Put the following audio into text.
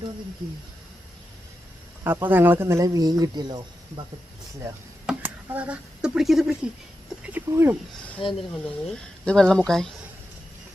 അപ്പോൾ ഞങ്ങൾക്ക് ഇന്നലെ മീൻ കിട്ടിയല്ലോ ബക്കറ്റില. അതാ, ഇത് പിടിക്ക്, ഇത് പിടിക്ക്, ഇത് പിടിക്ക്, പോഴും. അതെന്തിനാ കൊണ്ടുവന്നത്? ഇത് വെള്ളമുക്കായി.